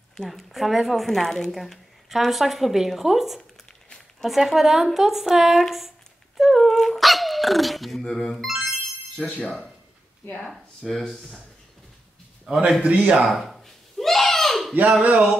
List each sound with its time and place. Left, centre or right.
0.2 s speech: centre
2.0 s speech: centre
8.5 s music: centre
9.1 s speech: left
10.4 s speech: centre
12.4 s a man's voice: centre
13.2 s a sound: centre
15.0 s speech: centre